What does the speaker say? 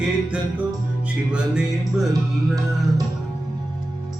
ಏತಕೋ ಶಿವನೇ ಬಲ್ಲ.